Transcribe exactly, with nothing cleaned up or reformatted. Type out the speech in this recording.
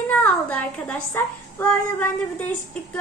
Ne aldı arkadaşlar? Bu arada ben de bir değişiklik.